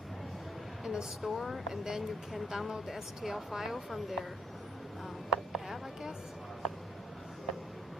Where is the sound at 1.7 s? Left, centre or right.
Centre.